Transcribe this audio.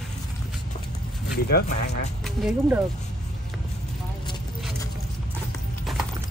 Bị rớt mạng hả? Vậy cũng được.